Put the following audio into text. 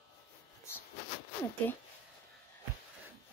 Okay.